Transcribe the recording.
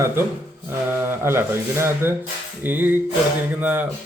അല്ല കേട്ടോ, ഇതിനകത്ത് ഈ കൊടുത്തിരിക്കുന്ന